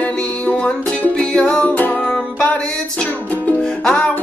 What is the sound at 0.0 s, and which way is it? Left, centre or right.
Music, left.